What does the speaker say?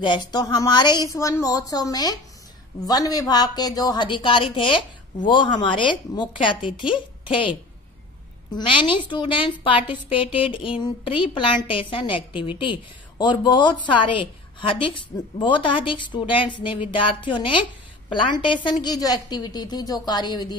Guest. तो हमारे इस वन महोत्सव में वन विभाग के जो अधिकारी थे वो हमारे मुख्य अतिथि थे। Many students participated in tree plantation activity. और बहुत अधिक स्टूडेंट्स ने, विद्यार्थियों ने प्लांटेशन की जो एक्टिविटी थी, जो कार्यविधि।